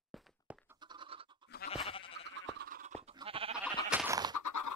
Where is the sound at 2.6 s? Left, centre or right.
Right.